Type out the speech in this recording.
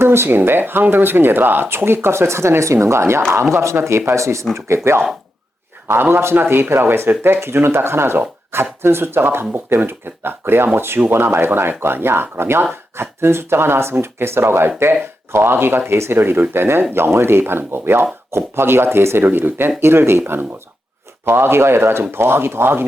항등식인데 항등식은 얘들아 초기값을 찾아낼 수 있는 거 아니야? 아무 값이나 대입할 수 있으면 좋겠고요. 아무 값이나 대입해라고 했을 때 기준은 딱 하나죠. 같은 숫자가 반복되면 좋겠다. 그래야 뭐 지우거나 말거나 할 거 아니야. 그러면 같은 숫자가 나왔으면 좋겠어라고 할 때 더하기가 대세를 이룰 때는 0을 대입하는 거고요. 곱하기가 대세를 이룰 땐 1을 대입하는 거죠. 더하기가 얘들아 지금 더하기 더하기.